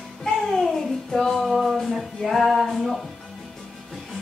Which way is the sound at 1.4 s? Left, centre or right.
Centre.